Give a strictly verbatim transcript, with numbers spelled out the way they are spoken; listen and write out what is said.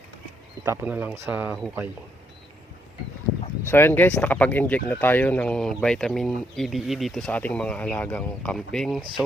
Itapon na lang sa hukay. So ayan guys, nakapag-inject na tayo ng vitamin E D E dito sa ating mga alagang kambing. So